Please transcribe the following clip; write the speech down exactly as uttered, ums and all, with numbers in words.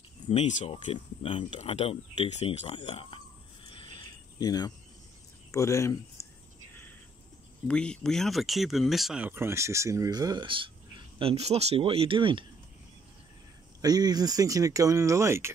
Me talking, and I don't do things like that, you know. But um, we we have a Cuban Missile Crisis in reverse. And Flossie, what are you doing? Are you even thinking of going in the lake?